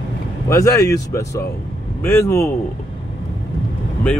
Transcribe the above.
Mas é isso, pessoal. Mesmo meio